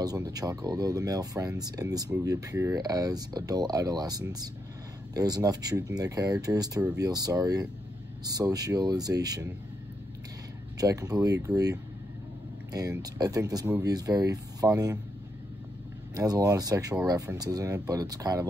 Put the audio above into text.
One to chuckle, though the male friends in this movie appear as adult adolescents. There is enough truth in their characters to reveal sorry socialization, which I completely agree. And I think this movie is very funny. It has a lot of sexual references in it, but it's kind of